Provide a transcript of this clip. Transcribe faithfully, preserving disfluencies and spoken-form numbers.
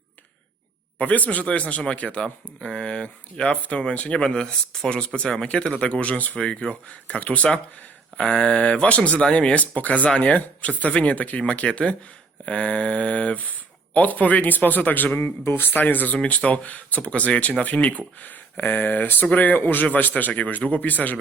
Powiedzmy, że to jest nasza makieta. E, Ja w tym momencie nie będę stworzył specjalnej makiety, dlatego użyłem swojego kaktusa. E, Waszym zadaniem jest pokazanie, przedstawienie takiej makiety e, w odpowiedni sposób, tak żebym był w stanie zrozumieć to, co pokazujecie na filmiku. E, Sugeruję używać też jakiegoś długopisa, żeby